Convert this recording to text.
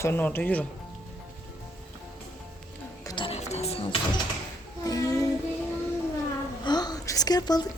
Sonra orada yürü. Bu tarafta asansör. Aa, Rüzgar balık.